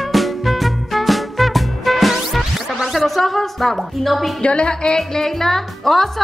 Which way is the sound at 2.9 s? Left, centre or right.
Centre.